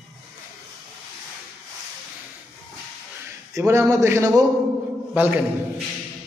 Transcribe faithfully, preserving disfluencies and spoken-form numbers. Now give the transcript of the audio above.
এবারে আমরা দেখে নেব ব্যালকনি।